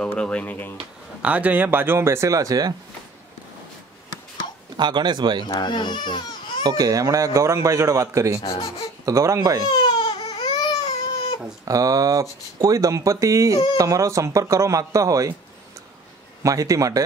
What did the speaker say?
ગૌરવભાઈને કંઈ. આજ અહીંયા બાજુમાં બેસેલા છે આ ગણેશભાઈ. હા, ગણેશભાઈ. ઓકે, એમણે ગૌરાંગભાઈ જોડે વાત કરી. તો ગૌરાંગભાઈ, કોઈ દંપતી તમારો સંપર્ક કરવા માંગતા હોય માહિતી માટે.